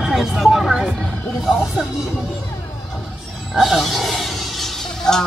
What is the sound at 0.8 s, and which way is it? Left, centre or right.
Speech, centre.